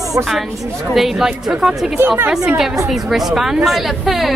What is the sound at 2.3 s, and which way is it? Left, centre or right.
A woman's voice, centre.